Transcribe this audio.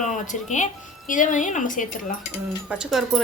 வச்சுருக்கேன். இதையும் நம்ம சேர்த்துடலாம். பச்சை கற்பூரம்.